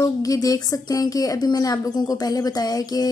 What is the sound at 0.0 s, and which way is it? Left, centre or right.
Speech, left.